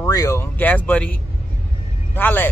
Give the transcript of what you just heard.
Real. GasBuddy, holla at